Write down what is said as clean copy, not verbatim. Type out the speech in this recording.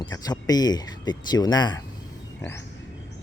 จาก Shopee ติดชิวหน้า